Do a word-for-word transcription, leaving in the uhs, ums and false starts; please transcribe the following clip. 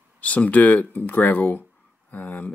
Some dirt, gravel, um,